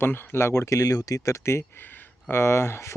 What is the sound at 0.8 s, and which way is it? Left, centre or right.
Speech, left.